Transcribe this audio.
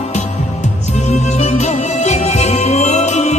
青春无变。